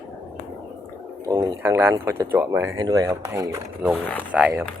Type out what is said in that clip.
ตรงนี้ทางร้านเขาจะเจาะมาให้ด้วยครับ ให้ลงสายครับ